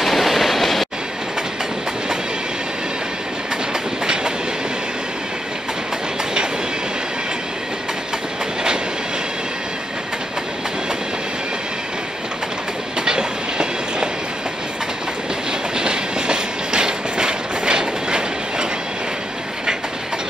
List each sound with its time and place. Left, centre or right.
0.0 s train: centre
4.0 s train: right
13.0 s train: right
15.7 s train: right